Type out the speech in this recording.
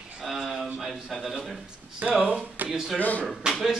I just had that up there. So you start over. Persuasive.